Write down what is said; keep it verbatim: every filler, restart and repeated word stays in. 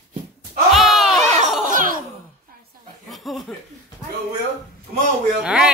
Oh! Go, Will. Come on, Will. All right.